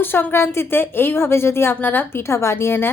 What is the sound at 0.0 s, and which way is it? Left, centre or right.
A woman's voice, left.